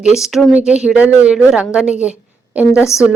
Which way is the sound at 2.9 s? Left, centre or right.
Left.